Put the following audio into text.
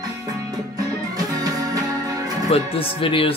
But this video is